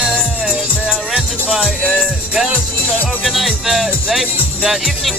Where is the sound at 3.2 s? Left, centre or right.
Centre.